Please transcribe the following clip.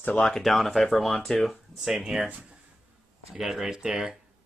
To lock it down if I ever want to. Same here. I got it right there.